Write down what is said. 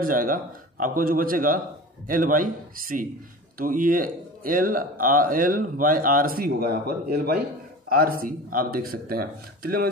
जाएगा, आपको जो बचेगा L by सी, तो ये L by RC होगा, यहाँ पर L by RC आप देख सकते हैं। चलिए मैं।